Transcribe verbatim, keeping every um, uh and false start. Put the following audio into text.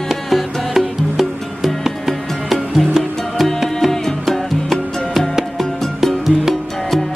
Beribu bintang, hanya kaulah yang paling terang di antara.